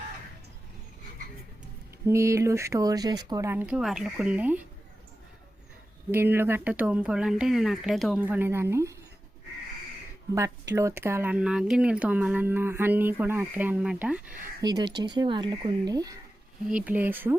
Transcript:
నీళ్ళు స్టోర్ చేసుకోవడానికి వరలకుండి. గిన్నెలు గట్ట తోముకోవాలంటే నేను అక్కడే తోముకునేదాన్ని. బట్టలు ఉతకాలన్నా గిన్నెలు తోమాలన్నా అన్నీ కూడా అక్కడే అనమాట. ఇది వచ్చేసి వరలకుండి ఈ ప్లేసు.